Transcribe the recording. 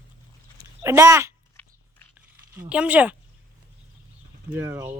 અડા, કેમ છે?